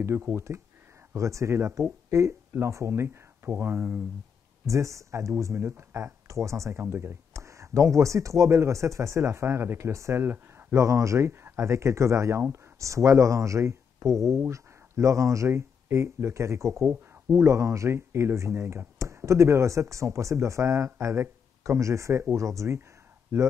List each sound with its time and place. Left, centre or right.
1.1 s speech: right
4.6 s speech: right
6.8 s speech: right
7.3 s speech: right
10.2 s a sound: right
10.7 s speech: right
16.9 s a sound: right
17.4 s speech: right